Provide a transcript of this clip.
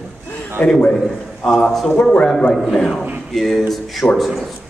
Anyway, so where we're at right now is short sales.